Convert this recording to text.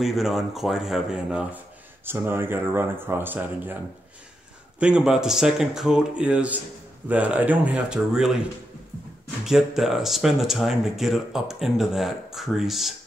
Leave it on quite heavy enough. So now I got to run across that again. Thing about the second coat is that I don't have to really spend the time to get it up into that crease.